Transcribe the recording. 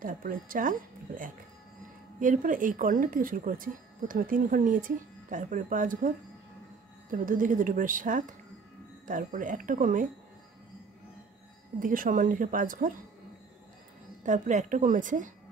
তারপরে 4, তারপরে 1। এরপরে এই কর্নার থেকে শুরু করেছি। প্রথমে 3 ঘর নিয়েছি, তারপরে 5 ঘর, তারপরে দুদিকে দুটো করে 7, তারপরে একটা কমে দিকে সমান রেখে 5 ঘর, তারপরে একটা কমেছে।